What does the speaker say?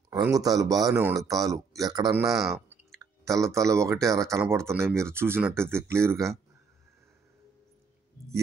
రంగు తాలు బాగానే ఉంది. తాలు ఎక్కడన్నా తెల్ల తాలు ఒకటే అర కనపడుతున్నాయి మీరు చూసినట్టయితే క్లియర్గా.